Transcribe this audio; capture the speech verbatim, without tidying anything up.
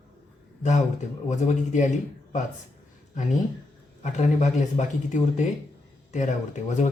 दहा उरते. वजाबाकी किती आली? पाच. आणि अठराने भागल्यास बाकी किती उरते? तेरा उरते. वजाबाकी.